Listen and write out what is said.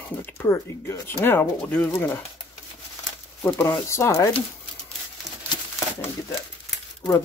Looks pretty good. So now what we'll do is we're going to flip it on its side and get that rub.